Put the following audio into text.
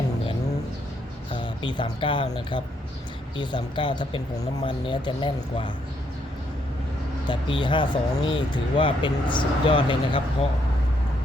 เหมือน ปี 39 นะครับ ปี 39 ถ้าเป็นผงน้ำมันเนื้อจะแน่นกว่า แต่ปี 52 นี่ถือว่าเป็นสุดยอดเลยนะครับ เพราะ